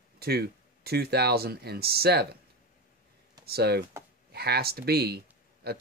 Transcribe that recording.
to 2007. So it has to be a